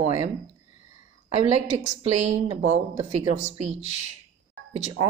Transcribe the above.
Poem, I would like to explain about the figure of speech, which